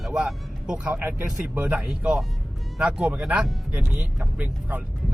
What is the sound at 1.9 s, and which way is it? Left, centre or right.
Speech, centre.